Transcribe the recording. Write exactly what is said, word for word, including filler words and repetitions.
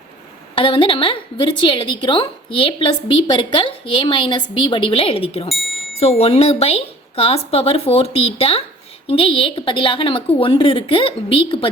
அதை வந்து நம்ம விரித்து எழுதிக்கிறோம். ஏ ப்ளஸ் பி பெருக்கல் ஏ மைனஸ் பி வடிவில் எழுதிக்கிறோம். ஸோ ஒன்று by cos power four theta. இங்கே ஏக்கு பதிலாக நமக்கு ஒன்று இருக்குது, பிக்கு.